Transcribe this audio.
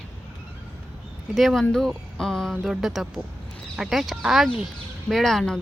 ಇದೇ ಒಂದು ದೊಡ್ಡ ತಪ್ಪು. ಅಟ್ಯಾಚ್ ಆಗಿ, ಬೇಡ ಅನ್ನೋದು.